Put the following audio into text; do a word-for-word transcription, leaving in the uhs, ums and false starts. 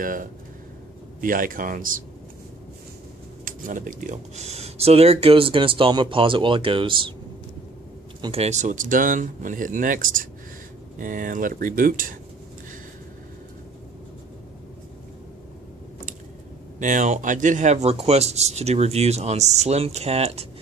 Uh, the icons. Not a big deal. So there it goes. It's gonna install. I'm gonna pause it while it goes. Okay, so it's done. I'm gonna hit next and let it reboot. Now, I did have requests to do reviews on SlimKat.